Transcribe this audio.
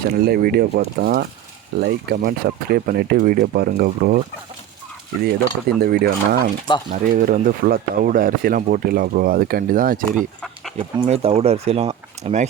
சேனலில் வீடியோ பார்த்தா like, comment, subscribe பண்ணிவிட்டு வீடியோ பாருங்கள் ப்ரோ. இது எதை பற்றி இந்த வீடியோனா, நிறைய பேர் வந்து ஃபுல்லாக தவிடு அரிசியெல்லாம் போட்டுடலாம் ப்ரோ. அதுக்காண்டி தான் சரி எப்பவுமே தவிடு அரிசியெல்லாம் மேக்ஸிமம்.